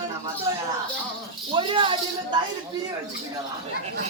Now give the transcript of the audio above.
ஒரே அடியில தயிர் பிரிய வச்சுக்கிறான்.